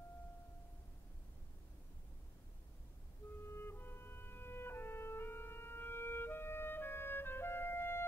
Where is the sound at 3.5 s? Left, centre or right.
Left.